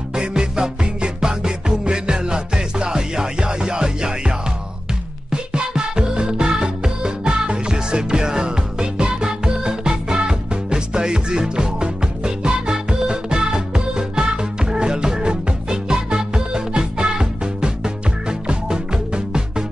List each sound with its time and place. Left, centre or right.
0.1 s music: right
5.3 s music: right